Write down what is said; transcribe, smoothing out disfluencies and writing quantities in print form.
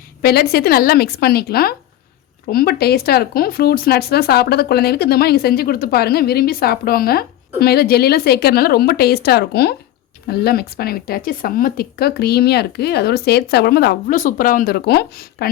இப்போ எல்லாத்தையும் சேர்த்து நல்லா மிக்ஸ் பண்ணிக்கலாம். ரொம்ப டேஸ்ட்டாக இருக்கும். ஃப்ரூட்ஸ் நட்ஸ்லாம் சாப்பிடாத குழந்தைங்களுக்கு இந்த மாதிரி நீங்கள் செஞ்சு கொடுத்து பாருங்கள், விரும்பி சாப்பிடுவாங்க. நம்ம இதில் ஜெல்லிலாம் சேர்க்கறதுனால ரொம்ப டேஸ்ட்டாக இருக்கும். நல்லா மிக்ஸ் பண்ணி விட்டாச்சு. செம்ம திக்காக க்ரீமியாக இருக்குது. அதோடு சேர்த்து சாப்பிடும்போது அவ்வளோ சூப்பராக வந்துருக்கும்.